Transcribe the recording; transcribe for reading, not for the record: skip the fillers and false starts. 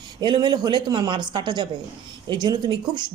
এলোমেলো হলে তোমার মার্কস কাটা যাবে। এই জন্য তুমি খুব